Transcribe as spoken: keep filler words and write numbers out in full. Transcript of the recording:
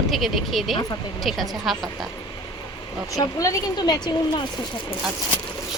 থেকে দেখিয়ে দিই। হাফ হাতা এগুলো। ঠিক আছে, হাফ হাতা, ওকে। সবগুলোরই কিন্তু ম্যাচিং ওড়না আছে সাথে। আচ্ছা।